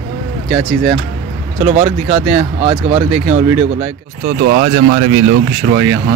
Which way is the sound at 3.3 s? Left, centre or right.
Right.